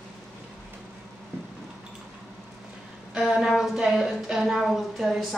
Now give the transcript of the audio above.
Now I will tell you.